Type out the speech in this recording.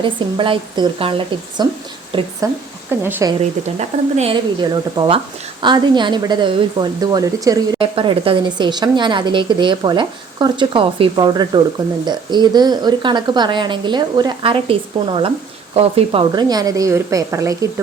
സിമ്പിളായി തീർക്കാനുള്ള ടിപ്സും ട്രിക്സും ഒക്കെ ഞാൻ ഷെയർ ചെയ്തിട്ടുണ്ട്. അപ്പോൾ നമുക്ക് നേരെ വീഡിയോയിലോട്ട് പോവാം. ആദ്യം ഞാനിവിടെ ഇതുപോലൊരു ചെറിയൊരു പേപ്പർ എടുത്തതിന് ശേഷം ഞാൻ അതിലേക്ക് ഇതേപോലെ കുറച്ച് കോഫി പൗഡർ ഇട്ട് കൊടുക്കുന്നുണ്ട്. ഇത് ഒരു കണക്ക് പറയുകയാണെങ്കിൽ ഒരു അര ടീസ്പൂണോളം കോഫി പൗഡർ ഞാനിത് ഈ ഒരു പേപ്പറിലേക്ക് ഇട്ട്.